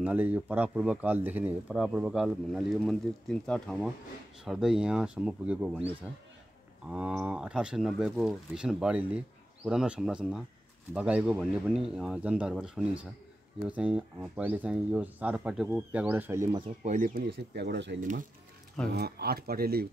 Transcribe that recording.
भन्नाले यो परापूर्वकालदेखि नै हो। परापूर्वकाल भन्नाले यो मन्दिर 3-4 ठाउँमा सर्दै यहाँसम्म पुगेको भन्ने छ। 1890को भीषण बाढीले पुरानो संरचना बगाएको भन्ने पनि जनताहरूबाट सुनिन्छ। यो चाहिँ पहिले चाहिँ यो चारपाटेको प्यागोडा शैलीमा छ। पहिले पनि यसै प्यागोडा शैलीमा 8 पाटेले।